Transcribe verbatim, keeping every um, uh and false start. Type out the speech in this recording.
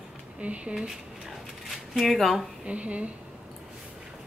Mm-hmm. Here you go. Mm-hmm.